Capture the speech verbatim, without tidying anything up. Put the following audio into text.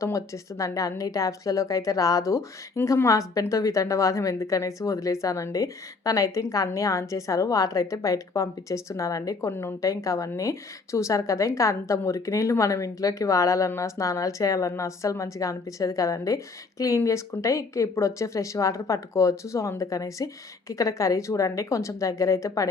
వచ్చేస్తుందండి. అన్ని ట్యాప్స్లలోకి అయితే రాదు. ఇంకా మా హస్బెండ్తో వితండవాదం ఎందుకనేసి వదిలేసానండి. తనైతే ఇంకా అన్నీ ఆన్ చేశారు. వాటర్ అయితే బయటకు పంపించేస్తున్నారండి. కొన్ని ఉంటాయి ఇంకా అవన్నీ చూసారు కదా. ఇంకా అంత మురికి నీళ్ళు మనం ఇంట్లోకి వాడాలన్నా స్నానాలు చేయాలన్నా అస్సలు మంచిగా అనిపించదు కదండి. క్లీన్ చేసుకుంటే ఇప్పుడు వచ్చే ఫ్రెష్ వాటర్ పట్టుకోవచ్చు. సో అందుకనేసి ఇక్కడ కర్రీ చూడండి కొంచెం దగ్గర అయితే పడి.